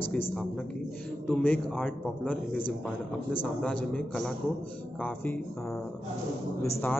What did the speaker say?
की स्थापना की। To make art popular in his empire, अपने साम्राज्य में कला को काफ़ी विस्तार।